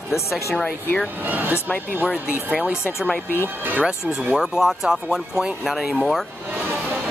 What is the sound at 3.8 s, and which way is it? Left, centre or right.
Speech, centre.